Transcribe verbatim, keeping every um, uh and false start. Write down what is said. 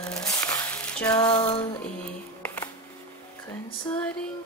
Gel y cleanser, I think.